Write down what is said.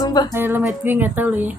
Sumpah. Ayo lo gue nggak tahu lo ya.